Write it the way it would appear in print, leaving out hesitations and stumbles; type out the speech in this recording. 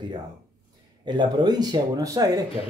Retirado. En la provincia de Buenos Aires, que